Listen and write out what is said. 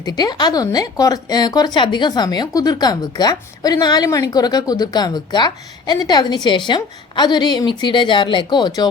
അതൊന്ന് കുറച്ചധികം സമയം കുതിർക്കാൻ വെക്കുക. ഒരു 4 മണിക്കൂറൊക്കെ കുതിർക്കാൻ വെക്കുക. എന്നിട്ട് അതിന് ശേഷം അതൊരു മിക്സിയുടെ ജാറിലേക്കോ.